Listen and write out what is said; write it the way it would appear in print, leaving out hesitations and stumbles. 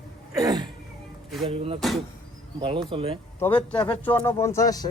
এই গাড়িগুলো খুব ভালো চলে। তবে ট্যাফেট 5450।